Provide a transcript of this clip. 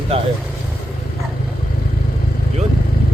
Tayo. Yun.